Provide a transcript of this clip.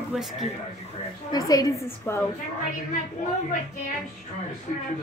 Whiskey. Mercedes as well. Somebody must move it there.